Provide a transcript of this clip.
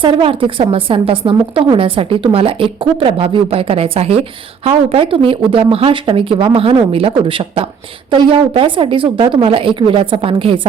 सर्व आर्थिक समस्यांपासून मुक्त होण्यासाठी तुम्हाला एक खूप प्रभावी उपाय करायचा आहे. हा उपाय तुम्ही उद्या महाअष्टमी किंवा महानवमीला करू शकता. तर या उपायासाठी सुद्धा तुम्हाला एक विड्याचं पान घ्यायचं.